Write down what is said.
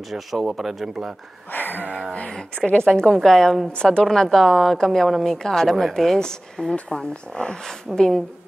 Sou, per exemple? És que aquest any com que s'ha tornat a canviar una mica, ara mateix. Uns quants. 20.